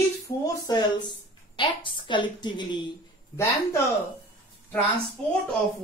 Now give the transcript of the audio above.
These four cells acts collectively, then the transport of